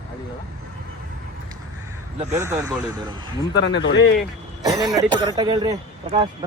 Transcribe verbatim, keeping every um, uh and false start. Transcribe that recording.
ಇಲ್ಲ, ಬೇರೆ ಥರ ತೊಗೊಳ್ಳಿ ಡೈಲಾಗ್, ನಿಮ್ಮ ಥರನೇ ತೊಗೊಳ್ಳಿ. ಏನೇನು ನಡೀತು ಕರೆಕ್ಟಾಗಿ ಹೇಳ್ರಿ ಪ್ರಕಾಶ್.